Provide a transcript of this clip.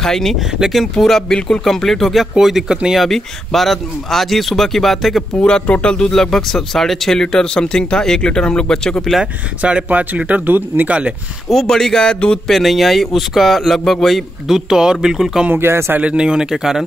खाई नहीं, लेकिन पूरा बिल्कुल कंप्लीट हो गया, कोई दिक्कत नहीं है। अभी 12 आज ही सुबह की बात है कि पूरा टोटल दूध लगभग 6.5 लीटर समथिंग था, 1 लीटर हम लोग बच्चे को पिलाए, 5.5 लीटर दूध निकाले। वो बड़ी गाय दूध पे नहीं आई, उसका लगभग वही दूध तो और बिल्कुल कम हो गया है साइलेज नहीं होने के कारण।